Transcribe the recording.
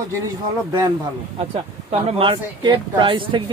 জিনিস ভালো, ব্র্যান্ড ভালো। আচ্ছা, তো আমরা মার্কেট প্রাইস থেকে।